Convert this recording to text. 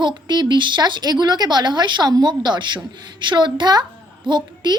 ভক্তি, বিশ্বাস এগুলোকে বলা হয় সম্যক দর্শন। শ্রদ্ধা, ভক্তি।